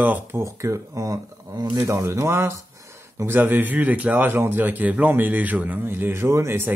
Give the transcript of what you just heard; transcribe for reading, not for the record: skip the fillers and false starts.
Alors pour que on est dans le noir. Donc vous avez vu l'éclairage, là on dirait qu'il est blanc, mais il est jaune. Hein. Il est jaune et ça